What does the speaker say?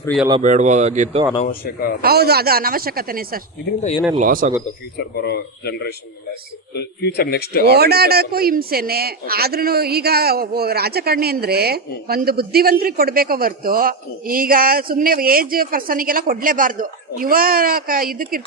Free ಎಲ್ಲ ಬೇಡವಾಗಿತ್ತು, ಅನವಶ್ಯಕ. ಹೌದು, ಅದು ಅನವಶ್ಯಕತೆನೆ ಸರ್. ಇದರಿಂದ ಏನೇನ್ ಲಾಸ್ ಆಗುತ್ತೆ ಫ್ಯೂಚರ್ ಬರೋ generation, future next? ಓಡಾಡಕ್ಕೂ ಹಿಂಸೆನೆ. ಆದ್ರೂ ಈಗ ರಾಜಕಾರಣಿ ಅಂದ್ರೆ ಒಂದು ಬುದ್ಧಿವಂತರಿಗೆ ಕೊಡ್ಬೇಕ ಹೊರ್ತು ಈಗ ಸುಮ್ನೆ ಏಜ್ ಪರ್ಸನ್ಗೆಲ್ಲ ಕೊಡ್ಲೇಬಾರ್ದು. ಯುವ ಇದಕ್ಕೆ.